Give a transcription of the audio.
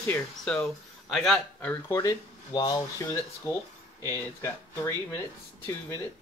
Here, so I recorded while she was at school, and it's got 3 minutes, 2 minutes.